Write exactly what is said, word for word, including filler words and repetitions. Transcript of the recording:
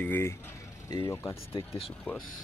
E yon kantite ki te sou pòs.